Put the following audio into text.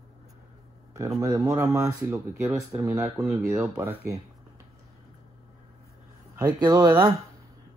Pero me demora más y lo que quiero es terminar con el video para que... Ahí quedó, ¿verdad?